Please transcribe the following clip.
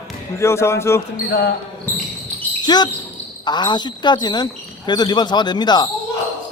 김재호 선수 슛! 아, 슛까지는 그래도 리바운드 잡아냅니다.